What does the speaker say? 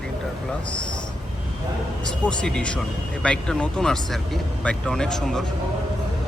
Inter plus sports addition, এই বাইকটা নতুন আসছে আর কি। বাইকটা অনেক সুন্দর।